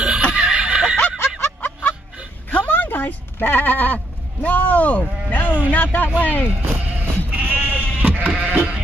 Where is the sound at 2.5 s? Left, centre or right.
Left.